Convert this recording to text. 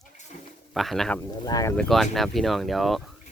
ไปนะครับเดี๋ยวลากันไปก่อนนะครับพี่น้องเดี๋ยว